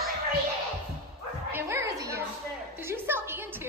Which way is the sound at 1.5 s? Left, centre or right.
Centre.